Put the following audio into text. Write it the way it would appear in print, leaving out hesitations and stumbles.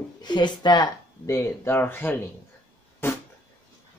Gesta de Darjeeling.